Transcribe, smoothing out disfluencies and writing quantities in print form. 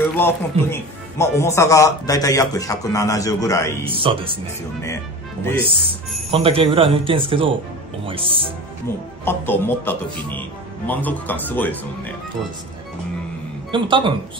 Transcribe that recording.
れは本当に、まあ重さがだいたい約170ぐらいそうですね。ですよね。重いっす。こんだけ裏抜いてんすけど重いっす。もうパッと持った時に満足感すごいですもんね。そうですね。でも多分。